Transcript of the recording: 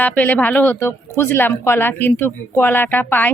পেলে ভালো হতো। খুঁজলাম কলা, কিন্তু কলাটা পাই।